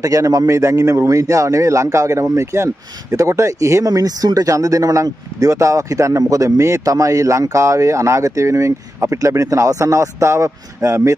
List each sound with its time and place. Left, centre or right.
0.0 s speech: right